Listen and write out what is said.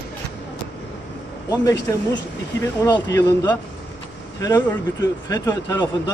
15 Temmuz 2016 yılında terör örgütü FETÖ tarafından